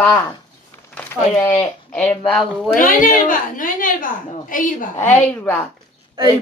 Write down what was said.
El más bueno. No es Elba, no es Elba. No. Es Irba. Irba.